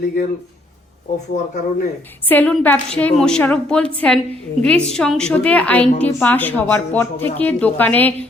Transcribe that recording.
legal of হওয়ার কারণে salon ব্যবসায়ী মোশাররফ বলছেন, গ্রিস সংসদে আইনটি পাশ হওয়ার পর থেকে দোকানে